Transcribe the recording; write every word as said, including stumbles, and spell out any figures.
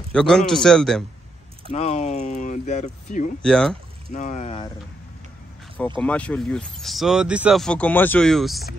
You're going to sell them? Now there are few. Yeah. Now are for commercial use. So these are for commercial use.